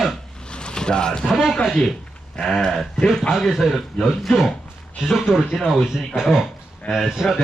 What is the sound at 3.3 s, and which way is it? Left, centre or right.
A man's voice, centre.